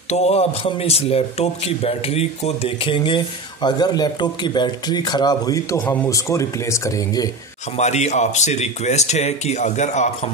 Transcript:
तो अब हम इस लैपटॉप की बैटरी को देखेंगे। अगर लैपटॉप की बैटरी ख़राब हुई तो हम उसको रिप्लेस करेंगे। हमारी आपसे रिक्वेस्ट है कि अगर आप।